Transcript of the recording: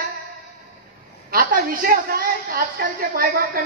आता विषय असा आहे, आजकालचे मायबाप.